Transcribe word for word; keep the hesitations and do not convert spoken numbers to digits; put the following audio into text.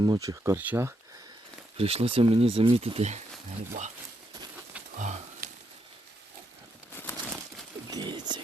Дрімучих корчах прийшлося мені замітити гриба. О. Дивіться.